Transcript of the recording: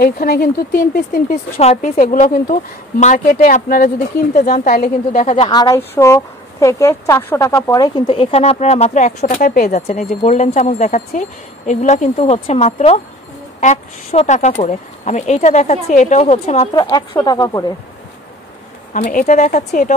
এখানে কিন্তু 3 piece 3 piece 6 piece, এগুলো কিন্তু মার্কেটে আপনারা যদি কিনতে যান তাহলে কিন্তু দেখা যায় 250 থেকে 400 টাকা পড়ে, কিন্তু এখানে আপনারা মাত্র 100 টাকায় পেয়ে যাচ্ছেন। এই যে গোল্ডেন চামচ দেখাচ্ছি, এগুলো কিন্তু হচ্ছে মাত্র 100 টাকা করে। আমি এইটা দেখাচ্ছি, এটাও হচ্ছে মাত্র 100 টাকা করে। আমি এটা দেখাচ্ছি, এটাও।